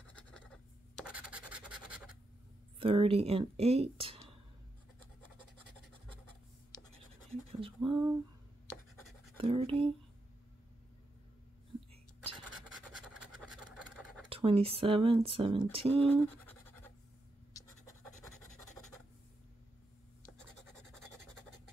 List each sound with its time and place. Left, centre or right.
0.9 s scratch: centre
2.8 s speech: centre
6.7 s scratch: centre
7.6 s a sound: centre
9.4 s speech: right
12.9 s scratch: centre
14.3 s speech: right
16.1 s scratch: centre
18.6 s writing: centre